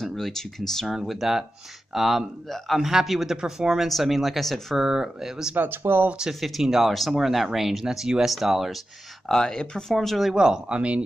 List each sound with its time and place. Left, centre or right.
0.0 s speech: centre
0.8 s speech: centre
4.7 s speech: centre
5.6 s speech: right
6.4 s speech: centre
6.9 s speech: centre
7.2 s speech: centre
9.3 s speech: centre
9.9 s speech: centre
10.3 s speech: centre